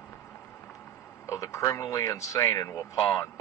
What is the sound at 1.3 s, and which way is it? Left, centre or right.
Speech, left.